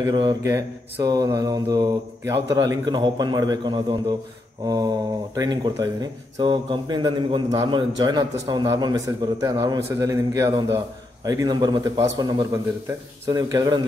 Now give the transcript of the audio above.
ಆಗಿರೋರಿಗೆ so ನಾನು ಒಂದು ಯಾವ ಥರ ಲಿಂಕನ್ನು ಓಪನ್ ಮಾಡಬೇಕು ಅನ್ನೋದು ಒಂದು ಟ್ರೈನಿಂಗ್ ಕೊಡ್ತಾ ಇದ್ದೀನಿ. ಸೊ ಕಂಪ್ನಿಯಿಂದ ನಿಮಗೊಂದು ನಾರ್ಮಲ್ ಜಾಯ್ನ್ ಆದ ತಕ್ಷಣ ಒಂದು ನಾರ್ಮಲ್ ಮೆಸೇಜ್ ಬರುತ್ತೆ. ಆ ನಾರ್ಮಲ್ ಮೆಸೇಜಲ್ಲಿ ನಿಮಗೆ ಅದೊಂದು ID number ಮತ್ತು ಪಾಸ್ವರ್ಡ್ ನಂಬರ್ ಬಂದಿರುತ್ತೆ. ಸೊ ನೀವು ಕೆಳಗಡೆ.